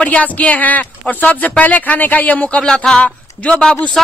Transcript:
प्रयास किए हैं और सबसे पहले खाने का ये मुकाबला था जो बाबू।